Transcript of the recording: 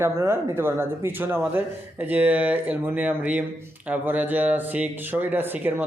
আপনারা নিতে পারেন। আর যে পিছনে আমাদের এই যে অ্যালুমিনিয়াম রিম, তারপরে যে সিক, সব এটা সিকের মধ্যে।